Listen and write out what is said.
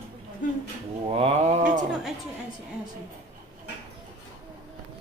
वाह। ऐसे लो, ऐसे ऐसे ऐसे।